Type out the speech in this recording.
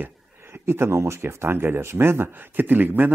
Ήταν όμως και αυτά αγκαλιασμένα και τυλιγμένα.